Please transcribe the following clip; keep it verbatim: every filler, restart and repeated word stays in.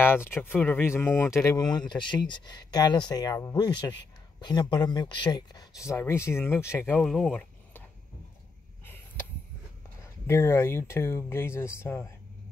Guys, Chuck Food Reviews and more. Today we went into Sheetz, got us a uh, Reese's peanut butter milkshake. This is like Reese's milkshake. Oh Lord. Dear uh, YouTube, Jesus, uh,